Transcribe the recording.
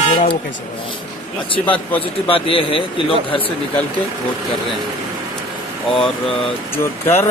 हो रहा है वो कैसे हो रहा है? अच्छी बात, पॉजिटिव बात यह है कि लोग घर से निकल के वोट कर रहे हैं और जो डर।